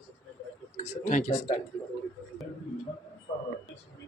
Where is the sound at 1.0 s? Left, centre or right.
Left.